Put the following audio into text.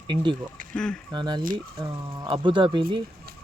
IndiGo. ನಾನಲ್ಲಿ ಅಬುಧಾಬಿಲಿ.